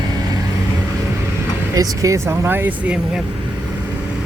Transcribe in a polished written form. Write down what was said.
HK 200 SM ครับ